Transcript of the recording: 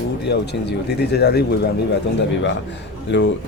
တယောက်ချင်းစီကိုတိတိကျကျလေးဝေဖန်ပေးပါသုံးသပ်ပေးပါလို့။